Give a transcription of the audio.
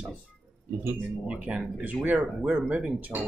I mean, you can, because we're moving towards.